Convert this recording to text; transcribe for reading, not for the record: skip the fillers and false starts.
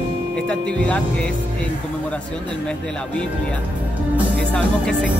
Esta actividad que es en conmemoración del mes de la Biblia. Sabemos que se